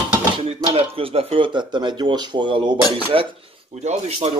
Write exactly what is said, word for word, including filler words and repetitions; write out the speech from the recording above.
És én itt menet közben föltettem egy gyors forralóba vizet. Ugye az is nagyon